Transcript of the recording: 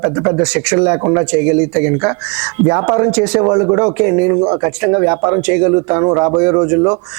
పెద్ద పెద్ద శిక్షలు లేకుండా చేయగలిగితే కనుక వ్యాపారం చేసేవాళ్ళు కూడా ఓకే, నేను ఖచ్చితంగా వ్యాపారం చేయగలుగుతాను, రాబోయే రోజుల్లో.